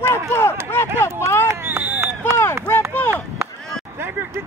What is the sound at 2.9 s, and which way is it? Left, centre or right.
Chop, left.